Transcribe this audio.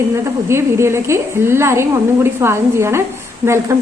ഇന്നത്തെ പുതിയ വീഡിയോയിലേക്ക് എല്ലാവരെയും ഒന്നും കൂടി സ്വാഗതം ചെയ്യാണ്. Welcome.